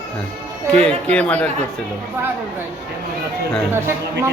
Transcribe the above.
হ্যাঁ, কে কে মার্ডার করছিল? বাহারুল রায়। হ্যাঁ।